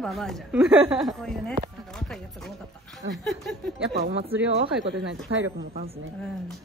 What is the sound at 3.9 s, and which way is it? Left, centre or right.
Speech, right.